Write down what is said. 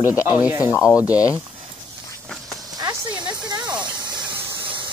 Anything all day. Ashley, you're missing out.